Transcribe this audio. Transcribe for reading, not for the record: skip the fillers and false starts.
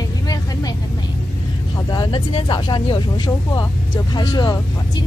因为很美很美。好的，那今天早上你有什么收获？就拍摄。今。